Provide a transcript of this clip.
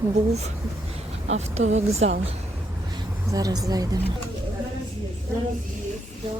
Був автовокзал. Зараз зайдемо.